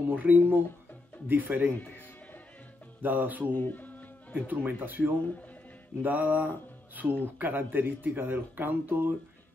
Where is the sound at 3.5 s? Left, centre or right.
Left.